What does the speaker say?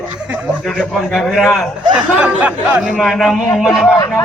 मोठे पंखा फिरास आणि माना मग मना बापना.